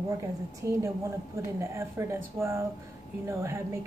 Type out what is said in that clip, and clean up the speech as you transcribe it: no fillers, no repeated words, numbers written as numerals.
Work as a team. They want to put in the effort as well. You know, have make.